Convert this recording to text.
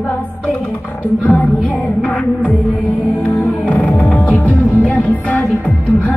वास्ते है, तुम्हारी है मंजिलें। ये दुनिया ही सारी तुम्हारी।